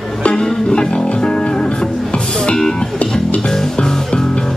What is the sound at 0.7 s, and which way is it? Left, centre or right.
Music, left.